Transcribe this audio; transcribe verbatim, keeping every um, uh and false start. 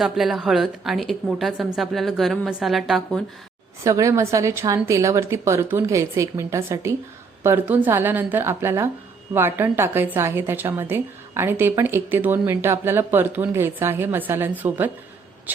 आपल्याला हळद आणि एक मोठा चमचा आपल्याला गरम मसाला टाकून सगळे मसाले छान तेलावरती परतून घ्यायचे एक मिनिटासाठी. परतून झाल्यानंतर आपल्याला वाटण टाकायचं आहे त्याच्यामध्ये आणि ते पण एक ते दोन मिनिटं आपल्याला परतून घ्यायचं आहे मसाल्यांसोबत.